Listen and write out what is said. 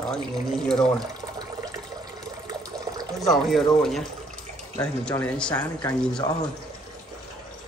Đó, nhìn thấy hydro này, rất giàu hydro rồi nhé. Đây mình cho lên ánh sáng thì càng nhìn rõ hơn.